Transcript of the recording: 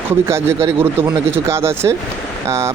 খুবই কার্যকারী গুরুত্বপূর্ণ কিছু কাজ আছে।